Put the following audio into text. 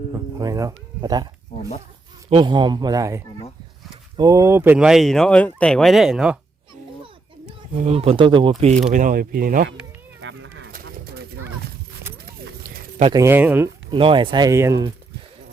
ทำไมเนาะมาตะ หอมบ่ โอ้หอมมาได้ หอมบ่ โอ้เป็นไว้เนาะเอ้ยแตกไว้ได้เนาะฝนตกแต่หัวปีพอพี่น้องเอ้ยปีนี้เนาะ กำละ5,000เลยพี่น้อง ปลากระแยงน้อยใส่อัน